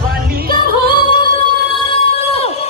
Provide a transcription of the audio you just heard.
कहो।